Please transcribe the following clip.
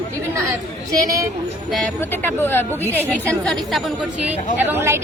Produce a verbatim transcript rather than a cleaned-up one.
বিভিন্ন ট্রেনে প্রত্যেকটা বগিতে হিট সেন্সর স্থাপন করছি এবং লাইট।